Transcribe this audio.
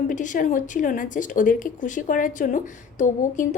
Competition হচ্ছিল না, just ওদেরকে খুশি করার জন্য, তবুও কিন্তু।